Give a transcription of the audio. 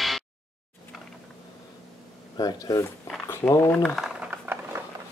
Macta clone.